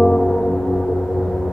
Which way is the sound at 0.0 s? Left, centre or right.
Centre.